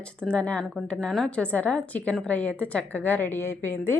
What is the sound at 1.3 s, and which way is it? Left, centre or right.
A woman's voice, left.